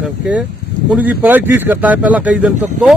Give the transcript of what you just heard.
करके उनकी प्रैक्टिस करता है पहला कई दिन तक तो।